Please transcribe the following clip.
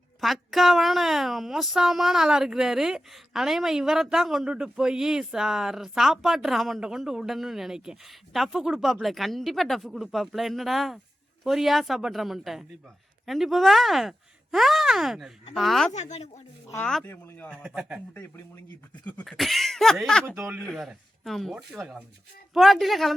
பக்காவான மோசமான ஆளாக இருக்கிறாரு. அநேகமாக இவரை தான் கொண்டுட்டு போய் சாப்பாட்டு ராமன்ட்ட கொண்டு விடணும்னு நினைக்கேன். டஃப்பு கொடுப்பாப்புல, கண்டிப்பாக டஃப்பு கொடுப்பாப்புல. என்னடா போறியா சாப்பாட்டு ராமன்ட்ட? கண்டிப்பாவா? ஆ. முட்டை எப்படி முழுங்கி? ஜெயிப்பு தோல்வி வேற. ஆமாம். போட்டியில கலந்து. போட்டியில் கலந்து.